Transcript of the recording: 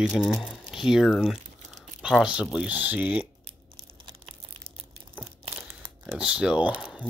You can hear and possibly see. It's still